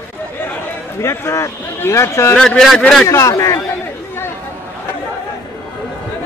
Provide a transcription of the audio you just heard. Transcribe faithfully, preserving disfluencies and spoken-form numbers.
Virat sir, Virat sir, Virat Virat Virat.